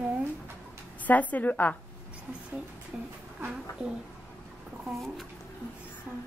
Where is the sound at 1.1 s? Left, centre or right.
Left.